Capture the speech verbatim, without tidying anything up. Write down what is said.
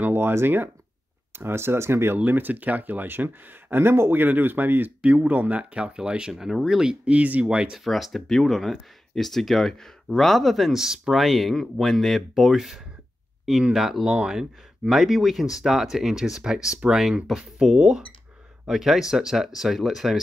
Analyzing it. Uh, so that's gonna be a limited calculation. And then what we're gonna do is maybe is build on that calculation. And a really easy way to, for us to build on it is to go, rather than spraying when they're both in that line, maybe we can start to anticipate spraying before. Okay, so, so, so let's say